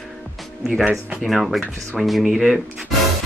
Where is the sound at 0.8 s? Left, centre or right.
Right.